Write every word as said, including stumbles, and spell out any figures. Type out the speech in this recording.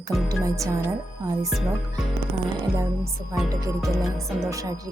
Welcome to my channel Aari's vlog. എല്ലാവരും സുഖമായിട്ടൊക്കെ ഇരിക്കല്ലേ? സന്തോഷമായിട്ടിരിക്കല്ലേ?